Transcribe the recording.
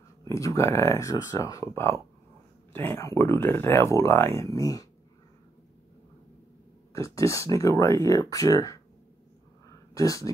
You got to ask yourself about, damn, where do the devil lie in me? Because this nigga right here, pure. This